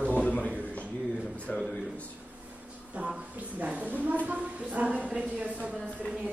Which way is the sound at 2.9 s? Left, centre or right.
Centre.